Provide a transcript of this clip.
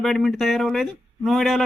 Badminton తయారవ్వలేదు, నోయిడాలో.